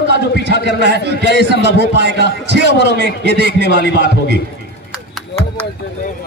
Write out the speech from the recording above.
का जो पीछा करना है, क्या ये संभव हो पाएगा 6 ओवरों में, ये देखने वाली बात होगी।